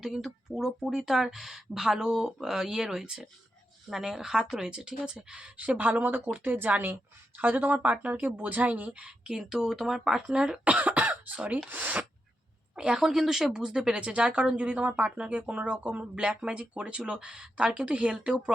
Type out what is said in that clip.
কিন্তু পুরোপুরি তার ভালো ইয়ে রয়েছে, মানে হাত রয়েছে, ঠিক আছে? সে ভালো মতো করতে জানে। হয়তো তোমার পার্টনারকে বোঝায়নি, কিন্তু তোমার পার্টনার, সরি, এখন কিন্তু সে বুঝতে পেরেছে। যার কারণ যদি তোমার পার্টনারকে কোনো রকম ব্ল্যাক ম্যাজিক করেছিল, তার কিন্তু হেলথেও।